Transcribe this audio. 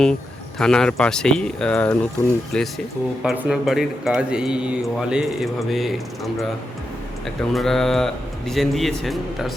থানার পাশেই নতুন প্লেসে। তো পার্সোনাল বাড়ির কাজ এই ওয়ালে এভাবে আমরা একটা ওনারা ডিজাইন দিয়েছেন, তার।